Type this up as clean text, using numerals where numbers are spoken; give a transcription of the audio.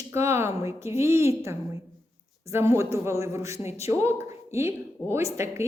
Квітами. Замотували в рушничок, і ось такий.